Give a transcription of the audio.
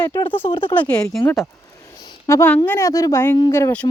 ഏറ്റവും അടുത്ത സുഹൃത്തുക്കളൊക്കെ ആയിരിക്കും കേട്ടോ. അപ്പോൾ അങ്ങനെ അതൊരു ഭയങ്കര വിഷമം.